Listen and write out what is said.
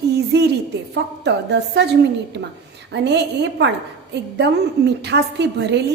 Easy રીતે ફક્ત 10 જ મિનિટમાં અને એ પણ એકદમ મીઠાશથી ભરેલી.